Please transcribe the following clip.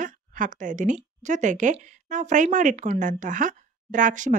ಹಾಕ್ತಾಯಿದ್ದೀನಿ. ಜೊತೆಗೆ ನಾವು ಫ್ರೈ ಮಾಡಿಟ್ಕೊಂಡಂತಹ ದ್ರಾಕ್ಷಿ.